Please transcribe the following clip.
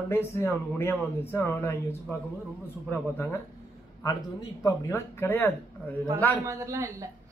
Days அவனுக்கு முடியாமல் வந்துச்சு. அவனை அங்கே வச்சு பார்க்கும்போது ரொம்ப சூப்பராக பார்த்தாங்க. அடுத்து வந்து இப்போ அப்படிலாம் கிடையாது. அது நல்லா மாதிரிலாம் இல்லை.